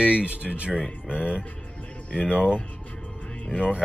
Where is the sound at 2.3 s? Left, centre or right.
Right.